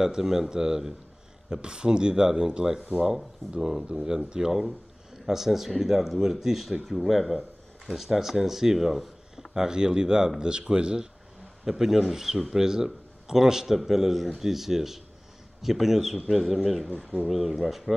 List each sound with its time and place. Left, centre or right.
0.0 s speech: centre
4.5 s speech: centre
9.5 s speech: centre
11.6 s speech: centre